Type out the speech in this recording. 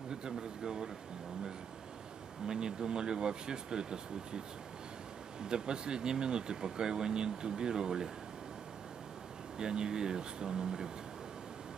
В этом разговоров не было. Мы не думали вообще, что это случится. До последней минуты, пока его не интубировали, я не верил, что он умрет.